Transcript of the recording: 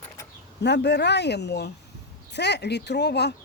Набираємо, це літрова.